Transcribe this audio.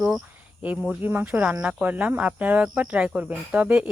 এই মুরগির মাংস রান্না করলাম, আপনারাও একবার ট্রাই করবেন। তবে।